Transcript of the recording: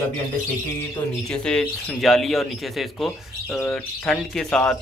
जब ये अंडे सेकेगी तो नीचे से जाली और नीचे से इसको ठंड के साथ।